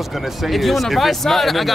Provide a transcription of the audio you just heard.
Was gonna say If you're on the right side, I got.